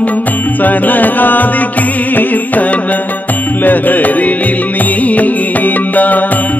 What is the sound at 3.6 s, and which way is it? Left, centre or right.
Music, left.